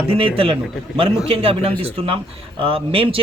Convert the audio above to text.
అధినేతలను మరి ముఖ్యంగా అభినందిస్తున్నాం. మేము.